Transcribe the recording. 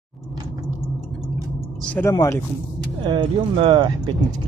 السلام عليكم. اليوم حبيت نتكلم.